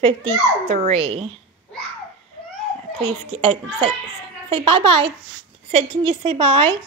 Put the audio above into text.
53. Please say bye-bye. Sid, can you say bye?